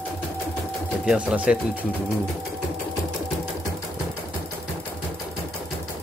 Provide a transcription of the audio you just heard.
Jadi yang selesai 7 dulu.